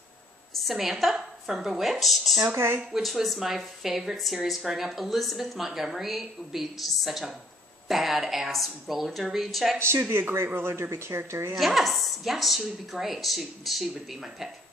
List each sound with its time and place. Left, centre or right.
0.6 s a woman's voice: centre
2.5 s speech: right
2.9 s a woman's voice: centre
9.8 s speech: right
11.5 s a woman's voice: centre